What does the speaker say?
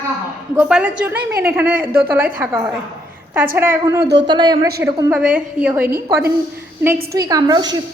গোপালের জন্যই মেন এখানে দোতলায় থাকা হয়। তাছাড়া এখনও দোতলায় আমরা সেরকমভাবে ইয়ে হয়নি। কদিন নেক্সট উইক আমরাও শিফট।